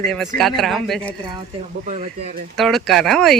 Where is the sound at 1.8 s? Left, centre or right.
Right.